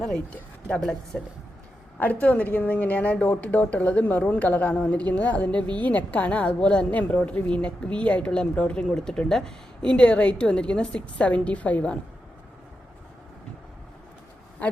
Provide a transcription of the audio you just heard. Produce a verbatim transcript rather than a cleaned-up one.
Rate double X L. അടുത്ത് വന്നിരിക്കുന്നത് ഇങ്ങനെയാണ്. ഡോട്ട് ഡോട്ട് ഉള്ളത് മെറൂൺ കളറാണ് വന്നിരിക്കുന്നത്. അതിന്റെ വി നെക്കാണ്. അതുപോലെ തന്നെ embroidery V neck, V ആയിട്ടുള്ള എംബ്രോയ്ഡറിയും കൊടുത്തിട്ടുണ്ട്. ഇതിന്റെ റേറ്റ് വന്നിരിക്കുന്നത് six seventy five ആണ്.